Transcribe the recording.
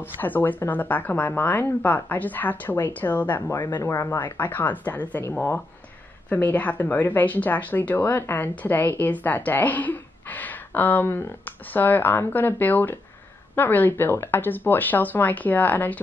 Has always been on the back of my mind, but I just had to wait till that moment where I'm like, I can't stand this anymore, for me to have the motivation to actually do it, and today is that day. So I'm gonna build, not really build, I just bought shelves from IKEA and I need to